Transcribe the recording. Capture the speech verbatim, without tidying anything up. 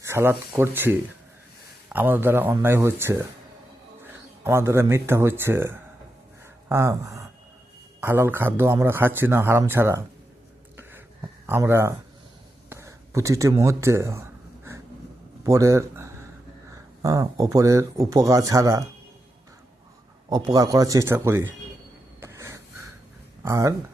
সালাত করছি, আমাদের দ্বারা অন্যায় হচ্ছে, আমাদের দ্বারা মিথ্যা হচ্ছে, হ্যাঁ, হালাল খাদ্য আমরা খাচ্ছি না হারাম ছাড়া। আমরা প্রতিটি মুহূর্তে পরের হ্যাঁ অপরের উপকার ছাড়া অপকার করার চেষ্টা করি। আর।